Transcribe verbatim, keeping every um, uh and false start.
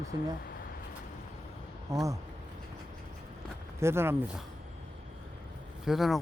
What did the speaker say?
있었냐? 어, 대단합니다. 대단하고.